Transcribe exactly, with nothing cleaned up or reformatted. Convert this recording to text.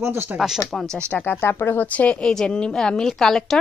পাঁচশো পঞ্চাশ টাকা। তারপরে হচ্ছে এই যে মিল্ক কালেক্টর।